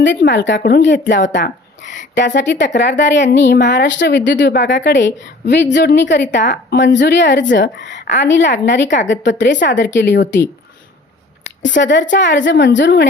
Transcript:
मालकाकडून घेतला होता. त्यासाठी तक्रारदार यांनी महाराष्ट्र विद्युत विभागाकडे वीज जोडणीकरिता मंजुरी अर्ज आणि लागणारी कागदपत्रे सादर केली होती. सदरचा अर्ज मंजूर होण्या.